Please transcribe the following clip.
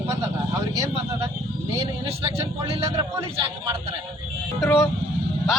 ಬಂದದ ಅವ್ರಿಗೇನು ಬಂದದ? ನೀನು ಇನ್ಸ್ಟ್ರಕ್ಷನ್ ಕೊಡಲಿಲ್ಲ ಅಂದ್ರೆ ಪೊಲೀಸ್ ಯಾಕೆ ಮಾಡ್ತಾರೆ?